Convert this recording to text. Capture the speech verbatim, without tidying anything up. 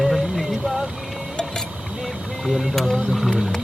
এই আলুটা অসুবিধা হবে না।